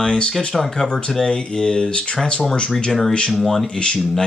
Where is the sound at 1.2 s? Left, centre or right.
Centre.